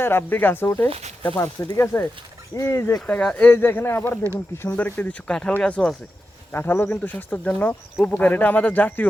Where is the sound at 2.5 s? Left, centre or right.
Left.